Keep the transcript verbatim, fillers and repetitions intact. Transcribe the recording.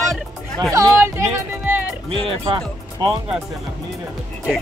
Sol, déjame ver. Mire, fa, póngaselo, mire.